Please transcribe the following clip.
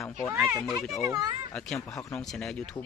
បងប្អូនអាចទៅមើលវីដេអូខ្ញុំបង្ហោះក្នុង Channel YouTube។